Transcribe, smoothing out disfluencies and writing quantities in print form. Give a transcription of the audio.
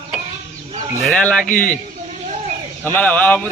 લડ્યા લાગી. તમારા વાહ.